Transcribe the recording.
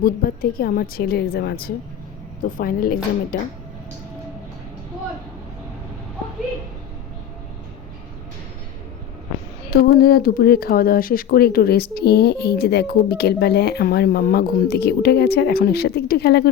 বুধবার থেকে আমার ছেলের এক্সাম আছে, তো ফাইনাল এক্সাম এটা। তো বন্ধুরা, দুপুরের খাওয়া দাওয়া শেষ করে একটু রেস্ট নিয়ে এই যে দেখো বিকেলবেলায় আমার মাম্মা ঘুম থেকে উঠে গেছে, আর এখন এর সাথে একটু খেলা।